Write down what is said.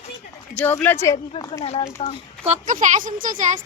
జోబులో చేతులు పెట్టుకుని ఎలా వెళ్తాం? కుక్క ఫ్యాషన్ షో చేస్తా.